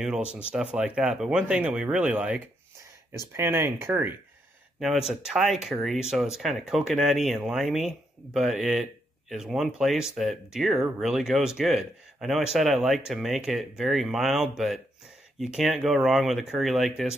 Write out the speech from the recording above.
Noodles and stuff like that. But one thing that we really like is Panang curry. Now it's a Thai curry, so it's kind of coconutty and limey, but it is one place that deer really goes good. I know I said I like to make it very mild, but you can't go wrong with a curry like this.